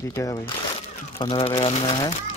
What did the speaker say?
ठीक है भाई, 15 रियाल में है।